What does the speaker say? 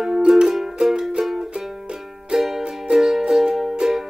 (no speech)